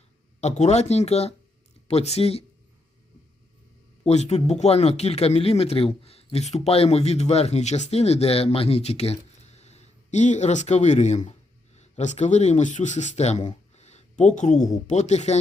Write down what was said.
Акуратненько по цій, ось тут буквально кілька міліметрів відступаємо від верхньої частини, де магнітики, і розковирюємо. Розковирюємо цю систему по кругу, потихеньку.